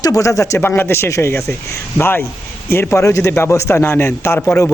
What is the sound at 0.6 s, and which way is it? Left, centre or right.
A man's voice, left.